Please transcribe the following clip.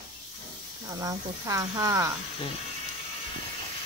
妈妈不怕哈。对。